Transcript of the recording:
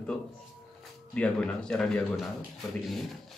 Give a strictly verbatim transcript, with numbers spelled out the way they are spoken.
Untuk diagonal, secara diagonal seperti ini.